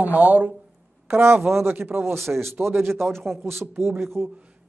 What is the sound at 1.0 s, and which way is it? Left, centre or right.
Speech, right.